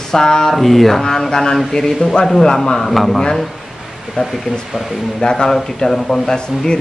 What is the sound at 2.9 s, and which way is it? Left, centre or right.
Speech, centre.